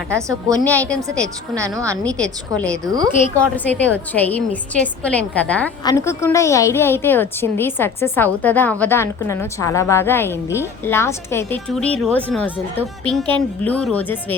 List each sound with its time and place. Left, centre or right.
0.1 s a woman's voice: centre
0.6 s speech: centre
1.5 s a woman's voice: centre
2.0 s speech: centre
2.8 s a woman's voice: centre
3.3 s a woman's voice: centre